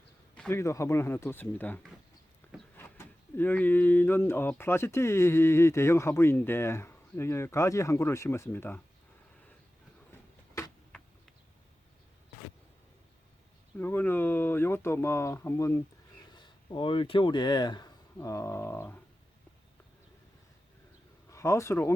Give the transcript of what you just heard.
여기도 화분을 하나 뒀습니다. 여기는 플라스틱 대형 화분인데 여기 가지 한 그루를 심었습니다. 요것도 뭐 한번 올 겨울에 하우스로.